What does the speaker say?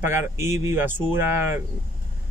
Pagar IBI, basura.